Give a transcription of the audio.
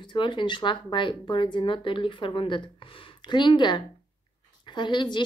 12 in Schlacht bei Borodino tödlich verwundet. Klinger verhielt sich.